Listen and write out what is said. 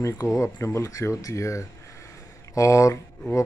को अपने मुल्क से होती है और वो।